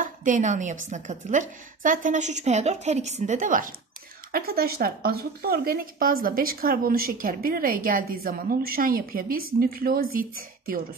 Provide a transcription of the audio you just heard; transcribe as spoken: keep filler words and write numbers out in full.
D N A'nın yapısına katılır. Zaten H üç P O dört her ikisinde de var. Arkadaşlar azotlu organik bazla beş karbonlu şeker bir araya geldiği zaman oluşan yapıya biz nükleozit diyoruz.